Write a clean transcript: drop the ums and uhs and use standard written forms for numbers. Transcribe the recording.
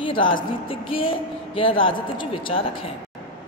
राजनीतिज्ञ या राजनीतिक जो विचारक हैं।